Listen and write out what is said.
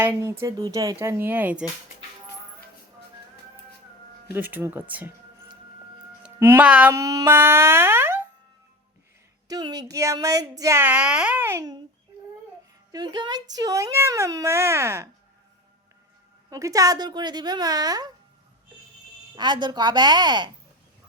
পায়ের নিচে দুইটা এটা নিয়ে এই যে দুষ্টুমি করছে। মাম্মা, তুমি কি আমার জান? তুমি কি আমার সোনা মাম্মা? ওকে আদর করে দিবে মা? আদর কবে?